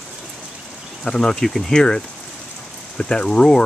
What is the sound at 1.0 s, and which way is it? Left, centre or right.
Speech, centre.